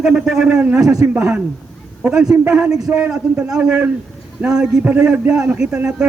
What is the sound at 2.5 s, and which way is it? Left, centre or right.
Speech, centre.